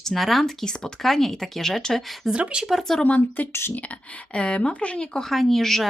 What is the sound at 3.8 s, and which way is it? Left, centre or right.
Speech, left.